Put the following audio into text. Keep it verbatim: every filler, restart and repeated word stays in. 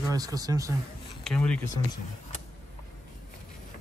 इसका same same कैमरे के सेम सेम।